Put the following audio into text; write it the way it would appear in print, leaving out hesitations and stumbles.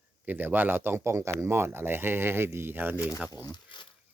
เพียงแต่ว่าเราต้องป้องกันมอดอะไรให้ดีเท่านั้นเองครับผม